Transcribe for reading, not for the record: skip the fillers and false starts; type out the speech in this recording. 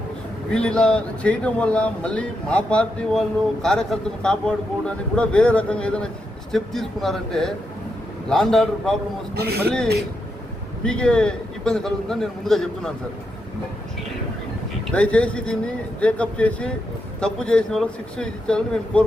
వీళ్ళు ఇలా చేయడం వల్ల మళ్ళీ మా పార్టీ వాళ్ళు కార్యకర్తలను కాపాడుకోవడానికి కూడా వేరే రకంగా ఏదైనా స్టెప్ తీసుకున్నారంటే law and order problem వస్తుందని మళ్ళీ మీకే ఇబ్బంది కలుగుతుందని నేను ముందుగా చెప్తున్నాను సార్. దయచేసి దీన్ని టేకప్ చేసి తప్పు చేసిన వాళ్ళకి శిక్ష ఇచ్చాలని మేము కోరుకుంటున్నాం.